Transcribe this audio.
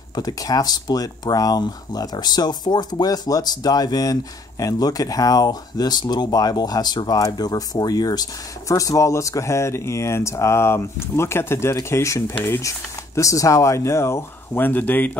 but the Calfsplit brown leather. So forthwith, let's dive in and look at how this little Bible has survived over 4 years. First of all, let's go ahead and look at the dedication page. This is how I know when the date